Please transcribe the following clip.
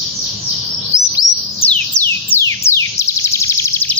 (no speech)